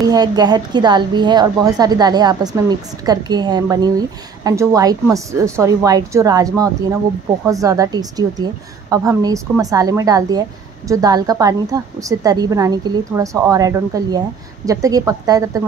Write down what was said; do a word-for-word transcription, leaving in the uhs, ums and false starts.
है, गहत की दाल भी है और बहुत सारी दालें आपस में मिक्स्ड करके हैं बनी हुई। एंड जो वाइट मस सॉरी वाइट जो राजमा होती है ना, वो बहुत ज़्यादा टेस्टी होती है। अब हमने इसको मसाले में डाल दिया है। जो दाल का पानी था उसे तरी बनाने के लिए थोड़ा सा और ऐड ऑन कर लिया है। जब तक ये पकता है तब तक।